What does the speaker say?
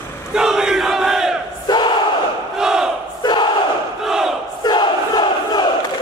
To wygramy!